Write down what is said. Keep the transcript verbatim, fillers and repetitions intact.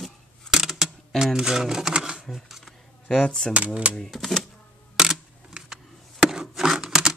And, uh, that's a movie.